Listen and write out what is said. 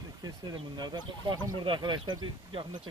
Keselim bunları da. Bakın burada arkadaşlar, bir yakında.